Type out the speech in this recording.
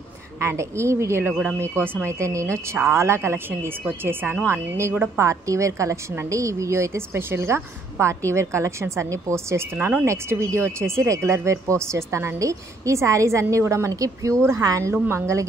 And ఈ వీడియోలో కూడా మీకోసం అయితే నేను చాలా కలెక్షన్ తీసుకొచ్చేసాను. అన్నీ కూడా party wear collection అండి. ఈ వీడియో అయితే స్పెషల్గా party wear collections అన్నీ పోస్ట్ చేస్తున్నాను. నెక్స్ట్ వీడియో వచ్చేసి regular wear post చేస్తానండి. ఈ శారీస్ అన్నీ కూడా మనకి ప్యూర్ హ్యాండ్లూమ్ మంగళగిరి.